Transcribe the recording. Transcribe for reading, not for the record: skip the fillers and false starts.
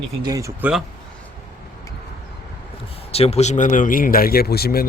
굉장히 좋고요. 지금 보시면은 윙 날개 보시면은.